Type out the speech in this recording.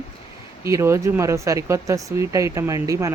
ఈరోజు మరో సరికొత్త స్వీట్ ఐటమ్ అండి. మన